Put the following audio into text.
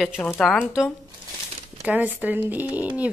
Piacciono tanto. I canestrellini.